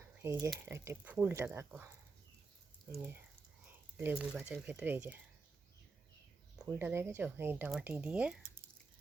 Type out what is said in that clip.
এই যে একটা ফুলটা দেখো, এই যে লেবু গাছের ভেতরে এই যে ফুলটা দেখেছো, এই ডাঁটি দিয়ে।